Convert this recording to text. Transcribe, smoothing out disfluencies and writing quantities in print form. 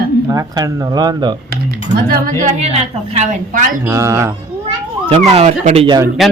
માખણ નો લોંદો. મજા મજા હે ના તો ખાવાની પાલટી. હા, જમાવટ પડી જવાની.